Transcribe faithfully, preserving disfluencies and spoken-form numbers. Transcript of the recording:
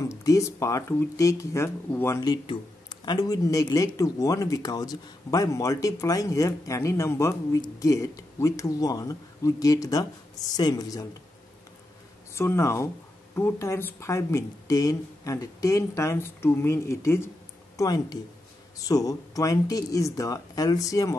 This part we take here only two and we neglect one because by multiplying here any number we get with one, we get the same result. So now two times five mean ten and ten times two mean it is twenty. So twenty is the L C M.